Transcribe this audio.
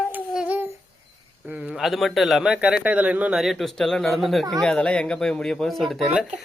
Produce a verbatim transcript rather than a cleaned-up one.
ம், அது மட்டும் இல்லாமல் கரெக்டாக இதில் இன்னும் நிறைய ட்விஸ்ட் எல்லாம் நடந்துன்னு இருக்குங்க. அதெல்லாம் எங்கே போய் முடிய போகுதுன்னு சொல்லிட்டு தெரியல.